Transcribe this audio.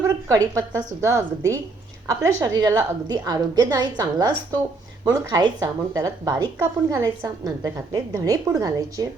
कढीपत्तासुद्धा अगदी आपल्या शरीराला अगदी आरोग्यदायी चांगला असतो, म्हणून खायचा, म्हणून त्याला बारीक कापून घालायचा. नंतर घातले धणेपूड घालायचे.